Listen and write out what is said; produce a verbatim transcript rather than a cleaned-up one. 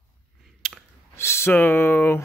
So